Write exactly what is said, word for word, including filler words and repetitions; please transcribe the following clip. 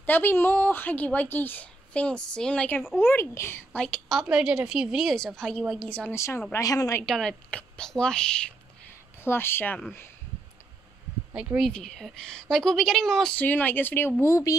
There'll be more Huggy Wuggy things soon. Like, I've already like uploaded a few videos of Huggy Wuggies on this channel, but I haven't like done a plush, plush um, like review. Like, we'll be getting more soon. Like, this video will be